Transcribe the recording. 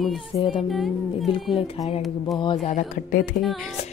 मुझसे एकदम बिल्कुल नहीं खाएगा क्योंकि बहुत ज़्यादा खट्टे थे।